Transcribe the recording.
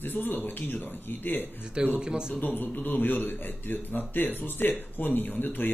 で、そうするとこれ近所とかに聞いて、絶対動きますよ。どうもどうも夜やってるよってなって、そして本人呼んで問い